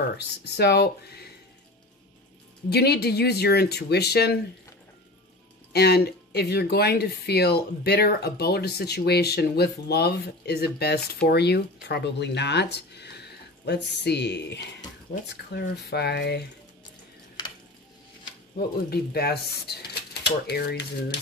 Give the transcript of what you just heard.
So you need to use your intuition. And if you're going to feel bitter about a situation with love, is it best for you? Probably not. Let's see. Let's clarify what would be best for Aries in this.